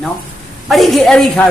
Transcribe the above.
နော်။ အဲ့ဒီခါ။